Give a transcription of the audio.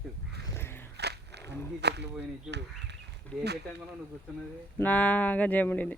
అన్ని చెట్లు పోయినాయి చూడు. ఇది ఏ చెట్టు అనుకున్నావు నువ్వు కూర్చున్నది? నాగజముడిది.